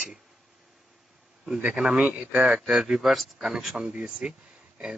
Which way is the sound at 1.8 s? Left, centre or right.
Right.